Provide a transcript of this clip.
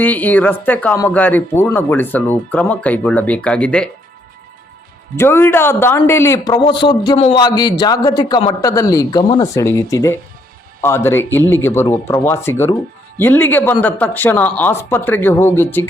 ಈ ರಸ್ತೆ ಕಾಮಗಾರಿ ಪೂರ್ಣಗೊಳಿಸಲು ಕ್ರಮ ಕೈಗೊಳ್ಳಬೇಕಾಗಿದೆ. ಜೋಯಿಡಾ ದಾಂಡೇಲಿ ಪ್ರವಾಸೋದ್ಯಮವಾಗಿ ಜಾಗತಿಕ ಮಟ್ಟದಲ್ಲಿ ಗಮನ ಸೆಳೆಯುತ್ತಿದೆ. ಆದರೆ ಇಲ್ಲಿಗೆ ಬರುವ ಪ್ರವಾಸಿಗರು ಇಲ್ಲಿಗೆ ಬಂದ ತಕ್ಷಣ ಆಸ್ಪತ್ರೆಗೆ ಹೋಗಿ ಚಿಕಿತ್ಸೆ.